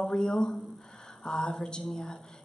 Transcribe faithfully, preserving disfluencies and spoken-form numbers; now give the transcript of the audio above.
Real? Ah, Virginia.